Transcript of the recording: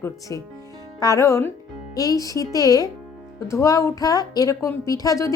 করছি, কারণ এই শীতে ধোয়া উঠা এরকম পিঠা যদি